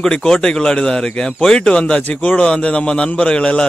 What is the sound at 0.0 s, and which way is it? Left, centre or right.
A man's voice, centre.